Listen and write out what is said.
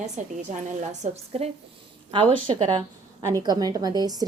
यासाठी चॅनलला सबस्क्राईब अवश्य करा आणि कमेंटमध्ये श्री.